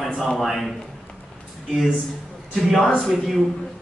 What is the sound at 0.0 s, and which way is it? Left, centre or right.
Speech, centre.